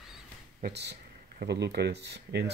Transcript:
Let's have a look at its inside.